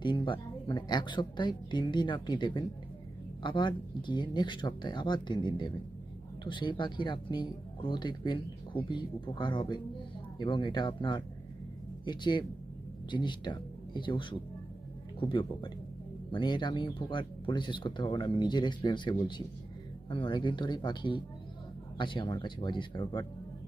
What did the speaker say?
তিনবার, মানে এক সপ্তাহে 3 দিন আপনি দেবেন, আবার গিয়ে নেক্সট সপ্তাহে আবার 3 দিন দেবেন। তো সেই পাখির আপনি গ্রো দেখবেন, খুবই উপকার হবে। এবং এটা আপনার এই যে জিনিসটা, এই যে ওষুধ, খুবই উপকারী। মানে এটা আমি উপকার বলে শেষ করতে পারবো না, আমি নিজের এক্সপিরিয়েন্সে বলছি। আমি অনেকদিন ধরেই পাখি আছে আমার কাছে বাজিস প্যারট, বাট।